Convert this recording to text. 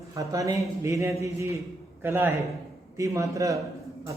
हाताने लिहिण्याची जी कला आहे ती मात्र.